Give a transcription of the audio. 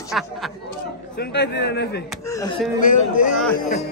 Você não tá entendendo, né, filho? Meu Deus.